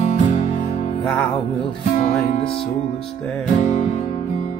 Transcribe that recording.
Thou wilt find a solace there.